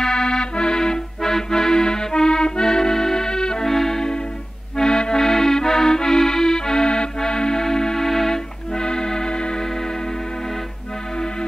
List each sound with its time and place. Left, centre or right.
0.0 s accordion: left
3.6 s music: centre
4.7 s accordion: left
7.2 s music: left
8.7 s music: left